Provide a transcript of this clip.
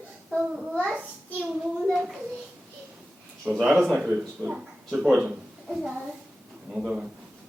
Ластіву накрити. Що, зараз накрити? Що ли? Чи потім? Зараз. Ну давай.